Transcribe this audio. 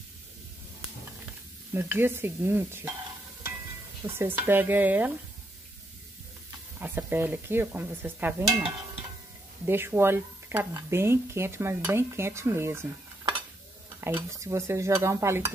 No dia seguinte, vocês pegam ela, essa pele aqui, ó, como vocês estão vendo, ó, deixa o óleo ficar bem quente, mas bem quente mesmo. Aí, se você jogar um palito